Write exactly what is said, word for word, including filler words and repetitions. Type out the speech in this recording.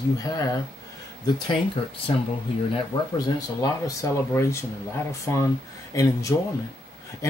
You have the tankard symbol here, and that represents a lot of celebration, a lot of fun and enjoyment. And